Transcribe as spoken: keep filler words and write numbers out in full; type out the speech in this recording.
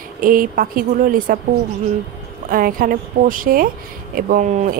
এই পাখিগুলো লিসাপু এখানে পোষে এবং।